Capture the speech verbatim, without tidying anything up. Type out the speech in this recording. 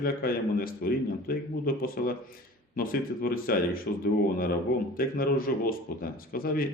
Лякає мене створінням, то як буду посила носити Творця, якщо здивована рабом, то як народжу Господа. Сказав їй.